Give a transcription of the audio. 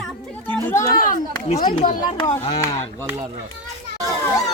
কি মুতলাম? মিষ্টি মুতলাম। হ্যাঁ, গল্লার রস।